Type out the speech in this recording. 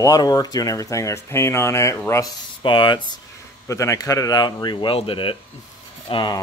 A lot of work doing everything. There's paint on it, rust spots, but then I cut it out and re-welded it.